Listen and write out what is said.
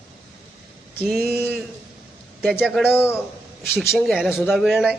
की त्याच्याकडं शिक्षण घ्यायलासुद्धा वेळ नाही.